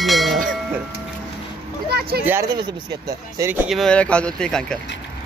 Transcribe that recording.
Bir daha çek. Yerde misin bisikletler? Seninki gibi böyle kalkık değil kanka.